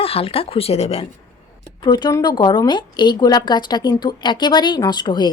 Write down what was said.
হালকা খুশে দেবেন। প্রচণ্ড গরমে এই গোলাপ গাছটা কিন্তু একেবারেই নষ্ট হয়ে।